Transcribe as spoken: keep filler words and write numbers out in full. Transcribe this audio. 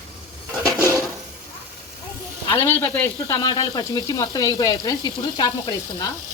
అల్లం వెల్లిపాయ పేస్ట్, టమాటాలు, పచ్చిమిర్చి మొత్తం వేగిపోయాయి ఫ్రెండ్స్. ఇప్పుడు చేప ముక్కలు వేసుకుందాం.